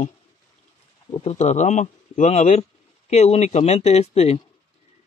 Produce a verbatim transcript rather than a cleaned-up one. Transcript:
Otra otra rama, y van a ver que únicamente este.